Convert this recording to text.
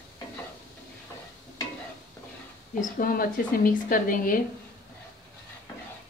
इसको हम अच्छे से मिक्स कर देंगे।